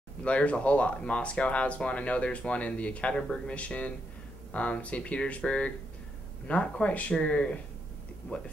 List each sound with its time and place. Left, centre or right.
0.2 s speech: centre